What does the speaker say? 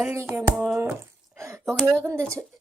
젤리 괴물. 여기에 근데.